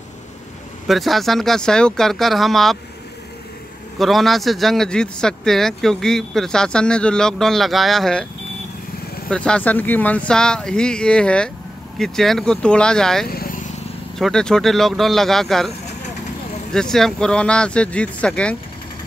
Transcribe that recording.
प्रशासन का सहयोग कर कर हम आप कोरोना से जंग जीत सकते हैं, क्योंकि प्रशासन ने जो लॉकडाउन लगाया है, प्रशासन की मंशा ही ये है कि चैन को तोड़ा जाए छोटे छोटे लॉकडाउन लगाकर, जिससे हम कोरोना से जीत सकें।